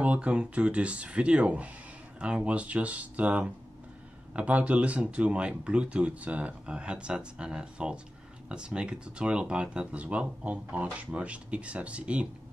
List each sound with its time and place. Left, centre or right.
0.0 s speech: centre